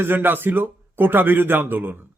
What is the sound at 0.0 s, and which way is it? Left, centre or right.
A man's voice, right.